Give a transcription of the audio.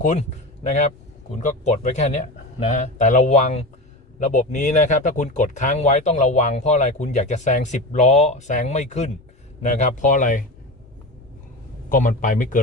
คุณนะครับ คุณก็กดไว้แค่นี้นะแต่ระวัง ระบบนี้นะครับ ถ้าคุณกดค้างไว้ต้องระวังเพราะอะไรคุณอยากจะแซง10ล้อแซงไม่ขึ้นนะครับ เพราะอะไร ก็มันไปไม่เกิน